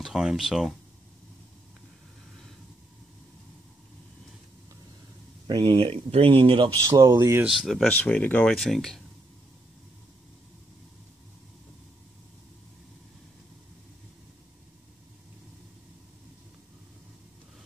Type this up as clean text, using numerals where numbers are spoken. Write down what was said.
Time, so bringing it up slowly is the best way to go, I think.